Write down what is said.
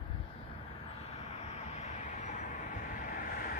(no speech)